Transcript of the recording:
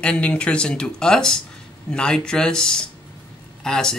Ending turns into us, nitrous acid.